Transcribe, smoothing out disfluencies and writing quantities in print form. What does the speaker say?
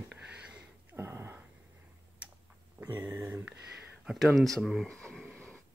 And I've done some